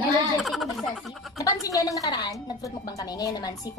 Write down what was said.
Energetic mo ba, Ceci? Napansin niyo nung nakaraan, nag-fruit mukbang kami. Ngayon naman, seafood.